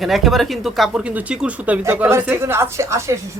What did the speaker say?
একেবারে কিন্তু কাপড় কিন্তু চিকুন সুতার ভিতর করা হয়েছে। একেবারে চিকন 80 80।